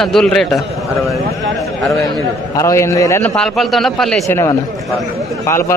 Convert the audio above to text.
దూలు rate 68. 68,000. అన్న పాల పాలతో పళ్ళు వేసాను ఏమన్నా? పాల.